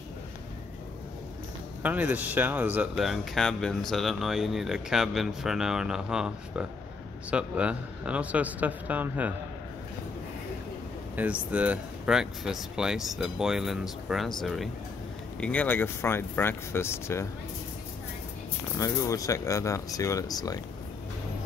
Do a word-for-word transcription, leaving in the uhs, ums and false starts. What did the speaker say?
Apparently the showers up there and cabins. I don't know why you need a cabin for an hour and a half, but it's up there. And also stuff down here. Here's the breakfast place, the Boylan's Brasserie. You can get like a fried breakfast here. Maybe we'll check that out, see what it's like.